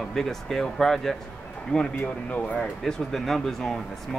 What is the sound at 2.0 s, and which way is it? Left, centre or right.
Speech, centre.